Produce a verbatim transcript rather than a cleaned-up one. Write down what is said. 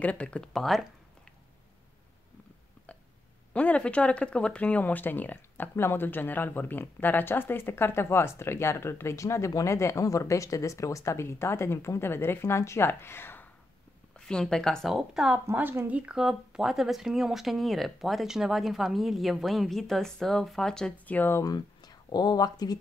Pe cât par. Unele fecioare cred că vor primi o moștenire, acum la modul general vorbind, dar aceasta este cartea voastră, iar Regina de Monede îmi vorbește despre o stabilitate din punct de vedere financiar. Fiind pe casa opta, m-aș gândi că poate veți primi o moștenire, poate cineva din familie vă invită să faceți um, o activitate.